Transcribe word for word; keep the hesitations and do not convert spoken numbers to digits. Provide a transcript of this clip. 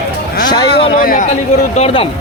শাহিওয়াল ও নেপালি গরুর দরদাম।